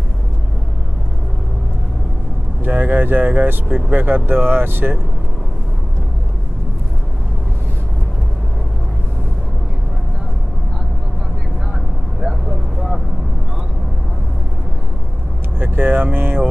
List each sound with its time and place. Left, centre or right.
2.6 s speech: right
12.2 s vehicle: centre
15.6 s speech: right